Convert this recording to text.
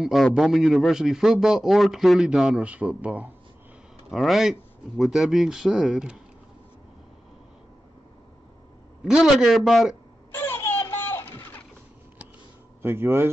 Bowman University football or clearly Donruss football. All right. With that being said, good luck, everybody. Thank you, Isaac.